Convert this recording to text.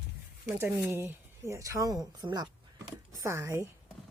มันจะมีเนี่ยช่องสำหรับ สาย